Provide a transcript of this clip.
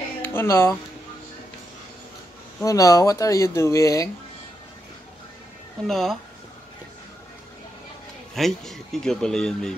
Uno. Uno, what are you doing? Uno? Ay, ikaw pala yan, baby.